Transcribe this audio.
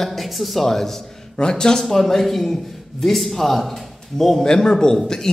Exercise, right? Just by making this part more memorable, the